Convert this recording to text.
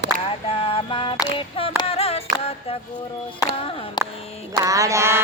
ગાડામાં બેઠા મારા સતગુરુ સ્વામી. ગાડા.